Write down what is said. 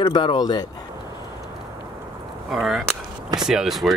About all that. All right. Let's see how this works.